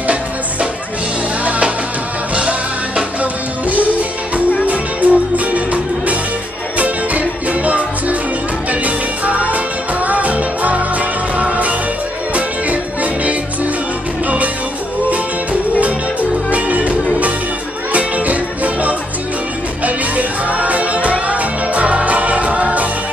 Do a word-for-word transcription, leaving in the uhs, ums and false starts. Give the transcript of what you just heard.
In the city light of you. If you want to, and you can, ah, ah, ah. If you need to, oh, you, if you want to, and you can, ah, ah, ah.